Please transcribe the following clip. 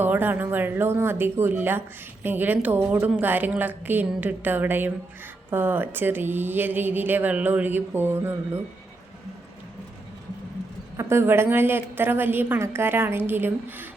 തോടാണ്, വെള്ളമൊന്നും അധികമില്ല. എങ്കിലും തോടും കാര്യങ്ങളൊക്കെ ഉണ്ട് കേട്ടോ അവിടെയും. അപ്പോൾ ചെറിയ രീതിയിലേ വെള്ളം ഒഴുകി പോകുന്നുള്ളൂ. അപ്പോൾ ഇവിടങ്ങളിൽ എത്ര വലിയ പണക്കാരാണെങ്കിലും.